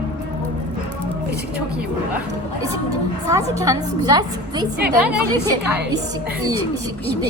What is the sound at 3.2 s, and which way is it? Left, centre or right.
A woman's voice, centre.